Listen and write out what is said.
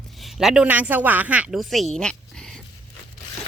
แล้วดูนางสวาหะดูสีเนี่ย